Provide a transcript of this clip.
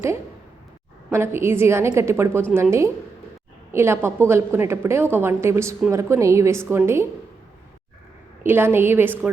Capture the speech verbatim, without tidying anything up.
మనకు ఈజీగానే గట్టి పడిపోతుందండి. ఇలా పప్పు కలుపుకునేటప్పుడే ఒక one table spoon వరకు నెయ్యి వేసుకోండి. ఇలా నెయ్యి వేసుకోవడం.